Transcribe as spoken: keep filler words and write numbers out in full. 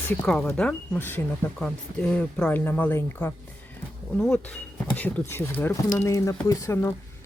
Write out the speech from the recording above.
Цікава, да? Машина така, е, пральна маленька. Ну от, а що тут ще зверху на неї написано?